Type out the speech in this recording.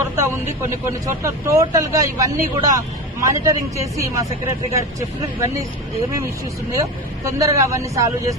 కొరత ఉంది కొన్ని కొన్ని చోట్ల. టోటల్ గా ఇవన్నీ కూడా మానిటరింగ్ చేసి మా సెక్రటరీ గారికి చెప్పిన ఇవన్నీ ఏమేమి ఇష్యూస్ ఉన్నాయో తొందరగా అవన్నీ సాల్వ్ చేస్తాం.